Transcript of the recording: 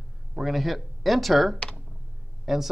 We're going to hit enter, and